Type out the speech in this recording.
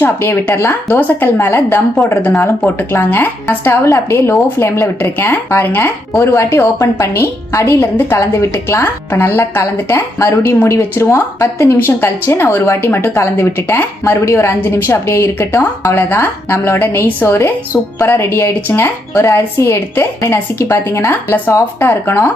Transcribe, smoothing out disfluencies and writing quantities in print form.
அப்படியே விட்டுறலாம். தோசைக்கல் மேல தம் போடுறதுனாலும் போட்டுக்கலாங்க. நான் ஸ்டவ்ல அப்படியே லோ ஃபிளேம்ல விட்டுருக்கேன். பாருங்க, ஒரு வாட்டி ஓபன் பண்ணி அடியில இருந்து கலந்து விட்டுக்கலாம். இப்ப நல்லா கலந்துட்டேன். மறுபடியும் மூடி வச்சிருவோம். 10 நிமிஷம் கழிச்சு நான் ஒரு வாட்டி மட்டும் கலந்து விட்டுட்டேன். மறுபடியும் ஒரு 5 நிமிஷம் அப்படியே இருக்கட்டும். அவ்வளவுதான், நம்மளோட நெய் சோறு சூப்பரா ரெடி ஆயிடுச்சுங்க. ஒரு அரிசியை எடுத்து நசுக்கி பாத்தீங்கன்னா நல்லா சாஃப்டா இருக்கணும்.